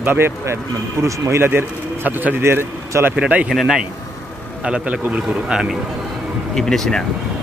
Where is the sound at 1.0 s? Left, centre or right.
Right.